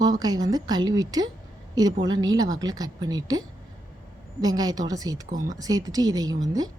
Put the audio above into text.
கோவக்காய் வந்து கழுவிட்டு இது போல் நீல வாக்கில் கட் பண்ணிவிட்டு வெங்காயத்தோடு சேர்த்துக்கோங்க. சேர்த்துட்டு இதையும் வந்து